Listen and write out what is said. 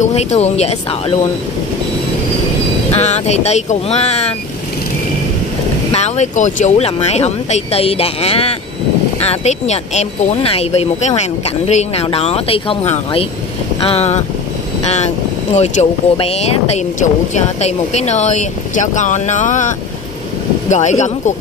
Chú thấy thương dễ sợ luôn. Thì Ti cũng báo với cô chú là mái ấm Ti Ti đã tiếp nhận em cuốn này vì một cái hoàn cảnh riêng nào đó, Ti không hỏi. Người chủ của bé tìm một cái nơi cho con nó gửi gắm cuộc.